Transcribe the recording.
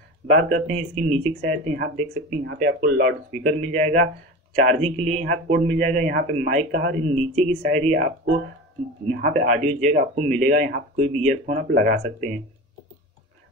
बात करते हैं इसके नीचे की साइड, तो यहाँ आप देख सकते हैं यहाँ पे आपको लाउड स्पीकर मिल जाएगा, चार्जिंग के लिए यहाँ कोड मिल जाएगा, यहाँ पे माइक का, और नीचे की साइड ही आपको यहाँ पे ऑडियो जैक आपको मिलेगा। यहाँ पे कोई भी ईयरफोन आप लगा सकते हैं।